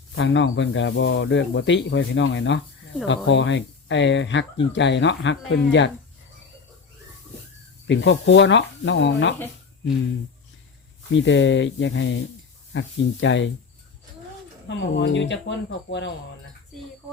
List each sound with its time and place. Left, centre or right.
0.2 s speech: left
7.9 s speech: left
11.1 s speech: left
14.7 s speech: left